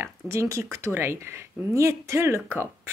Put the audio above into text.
Dzięki której nie tylko